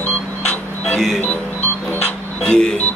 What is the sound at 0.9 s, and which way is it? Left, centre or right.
Speech, centre.